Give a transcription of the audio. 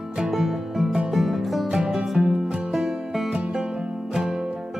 (no speech)